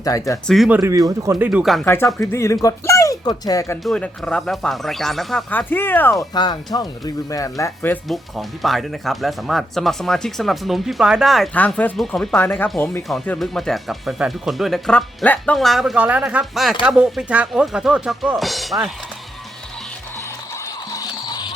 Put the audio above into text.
ใจจะซื้อมารีวิวให้ทุกคนได้ดูกัน ใครชอบคลิปนี้อย่าลืมกดไลค์กดแชร์กันด้วยนะครับ และฝากรายการนักพากย์พาเที่ยว ทางช่องรีวิวแมนและ Facebook ของพี่ปายด้วยนะครับ และสามารถสมัครสมาชิกสนับสนุนพี่ปายได้ทาง Facebook ของพี่ปายนะครับผมมีของที่ระลึกมาแจกกับแฟนๆทุกคนด้วยนะครับ และต้องลากันไปก่อนแล้วนะครับมากาบุปิดฉากโอ๊ยขอโทษช็อกโก้ไป